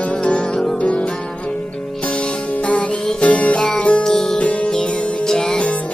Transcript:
But if you're lucky, you just